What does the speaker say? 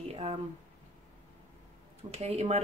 Okay, it might